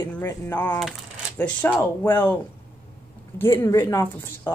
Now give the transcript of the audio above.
Getting written off the show. Well, getting written off